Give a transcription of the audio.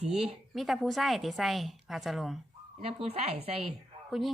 สี มีแต่ผู้ชายติใส่ผ้าสรง แล้วผู้ชายใส่ ผู้หญิง